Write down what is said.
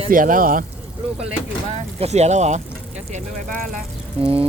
เสียแล้วเหรอ ลูกก็เล็กอยู่บ้าน ก็เสียแล้วเหรอ เกษียณไปไว้บ้านแล้ว อืม